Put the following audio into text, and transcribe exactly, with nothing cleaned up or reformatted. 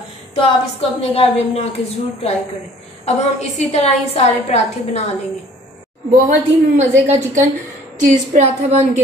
तो आप इसको अपने घर में बना के ज़रूर ट्राई करें। अब हम इसी तरह ही सारे पराठे बना लेंगे। बहुत ही मज़े का चिकन चीज़ पराठा बन के।